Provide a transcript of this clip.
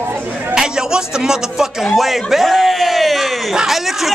Hey, yo, what's the motherfucking way, baby? Hey! Hey, look here.